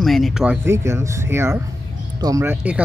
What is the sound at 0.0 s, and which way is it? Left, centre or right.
Speech, centre.